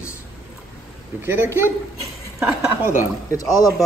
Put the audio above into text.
You okay there, kid? Hold on. It's all about.